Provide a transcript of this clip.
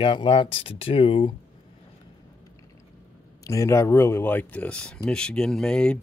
Got lots to do. And I really like this. Michigan made.